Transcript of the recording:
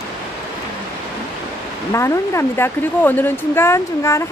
10,000원이랍니다. 그리고 오늘은 중간중간.